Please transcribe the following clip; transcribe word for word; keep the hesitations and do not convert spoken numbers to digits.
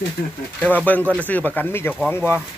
แต่ว่าเบิ่งก่อนซื้อประกันมีเจ้าของบ่